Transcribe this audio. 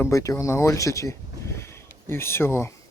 Робити його на гольчаті і всього.